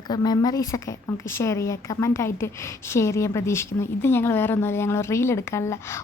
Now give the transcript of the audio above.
മെമ്മറീസൊക്കെ നമുക്ക് ഷെയർ ചെയ്യാം, കമൻറ്റായിട്ട് ഷെയർ ചെയ്യാൻ പ്രതീക്ഷിക്കുന്നു. ഇത് ഞങ്ങൾ വേറെ ഒന്നുമല്ല, ഞങ്ങൾ റീൽ എടുക്കാനുള്ള.